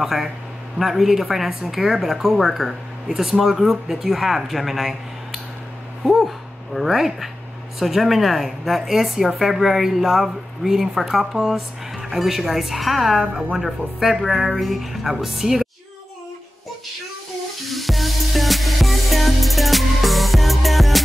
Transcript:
Okay? Not really the finance and career, but a co-worker. It's a small group that you have, Gemini. Whew. All right. So Gemini, that is your February love reading for couples. I wish you guys have a wonderful February. I will see you guys.